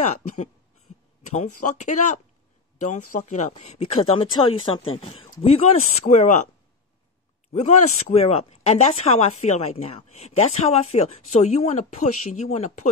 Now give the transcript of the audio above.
Up. Don't fuck it up. Don't fuck it up. Because I'm going to tell you something. We're going to square up. We're going to square up. And that's how I feel right now. That's how I feel. So you want to push and you want to push.